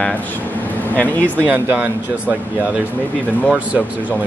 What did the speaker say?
And easily undone just like the others, maybe even more so because there's only